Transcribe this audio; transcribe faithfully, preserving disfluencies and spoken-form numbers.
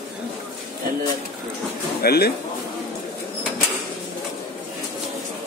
elli.